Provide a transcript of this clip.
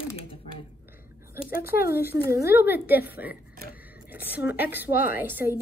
Different. Because XY Evolution is a little bit different. It's from XY, so you